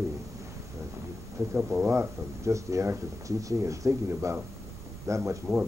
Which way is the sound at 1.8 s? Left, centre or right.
Right.